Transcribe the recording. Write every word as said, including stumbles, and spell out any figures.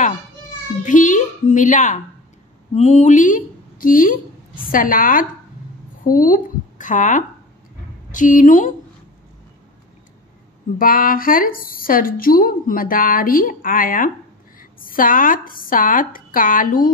भी मिला। मूली की सलाद खूब खा। चीनू बाहर सरजू मदारी आया, साथ साथ कालू।